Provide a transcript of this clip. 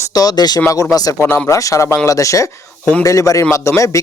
তো দেশি মাগুর মাছের পোনা আমরা সারা বাংলাদেশে হোম ডেলিভারির মাধ্যমে।